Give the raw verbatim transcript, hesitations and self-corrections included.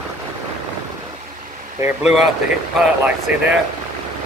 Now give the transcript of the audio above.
There, blew out the pilot light, see that?